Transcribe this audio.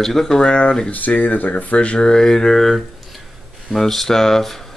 As you look around, you can see there's like a refrigerator, most stuff.